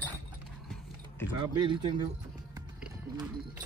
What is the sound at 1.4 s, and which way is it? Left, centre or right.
Speech, centre.